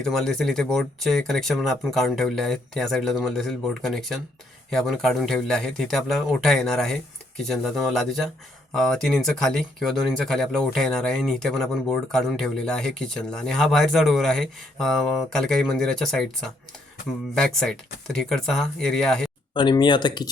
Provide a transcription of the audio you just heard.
तुम्हाला दिसेल इथे बोर्डचे कनेक्शन पण आपण काढून ठेवले आहेत. या साईडला तुम्हाला दिसेल बोर्ड कनेक्शन, हे आपण काढून ठेवले आहेत. इथे आपला ओठा येणार आहे किचनला. तुम्हाला लादीच्या 3 इंच खाली किंवा 2 इंच खाली आपला ओठा येणार आहे. आणि इथे पण आपण बोर्ड काढून ठेवलेला आहे किचनला. आणि हा बाहेरचा डोअर आहे कालकाई मंदिराच्या साईडचा, बॅक साईड. तर इकडचा हा एरिया आहे. आणि मी आता किचन.